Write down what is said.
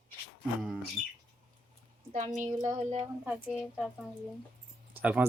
দামিগুলো হলে এখন থাকে 4-5 দিন। 4-5।